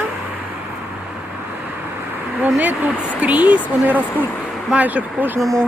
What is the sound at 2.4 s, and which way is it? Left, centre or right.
Speech, right.